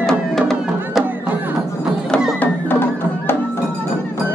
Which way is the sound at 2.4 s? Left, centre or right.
Left.